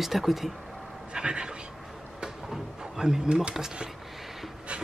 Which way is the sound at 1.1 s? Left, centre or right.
Right.